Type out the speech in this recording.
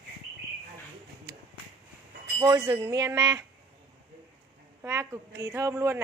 Vôi rừng Myanmar. Hoa cực kỳ thơm luôn.